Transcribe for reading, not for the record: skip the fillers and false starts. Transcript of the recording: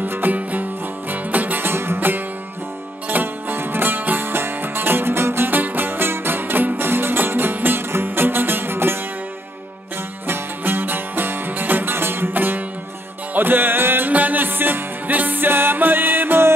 Odam men üsüp düşsem.